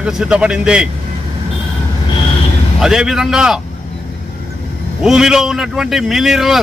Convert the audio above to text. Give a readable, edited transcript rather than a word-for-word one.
సిద్ధపడింది. అదేవిధంగా భూమిలో ఉన్నటువంటి మినరల్స్.